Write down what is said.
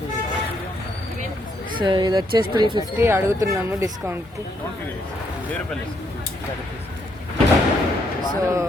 So ఇది వచ్చేసి 350 అడుగుతున్నాము డిస్కౌంట్కి. సో.